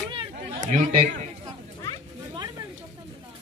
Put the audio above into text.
You take.